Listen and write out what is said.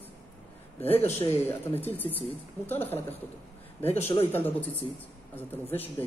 ברגע שאתה מטיל ציצית, מותר לך לקחת אותו. ברגע שלא הטלת בו ציצית, אז אתה לובש בגד.